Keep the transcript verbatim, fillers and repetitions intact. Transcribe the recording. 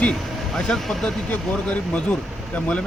अशाच पद्धतीचे गोरगरीब मजूर त्या मलमे.